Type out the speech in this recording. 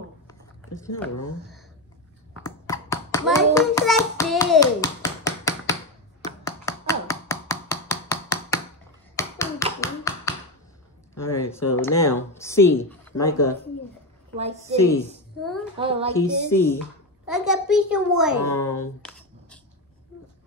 It's not wrong. Mine is like this. Oh. All right, so now C, Micah. Like C. this. Huh? Oh, like this. Piece C. Like a piece of wood.